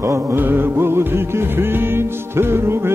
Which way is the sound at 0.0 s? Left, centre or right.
Right.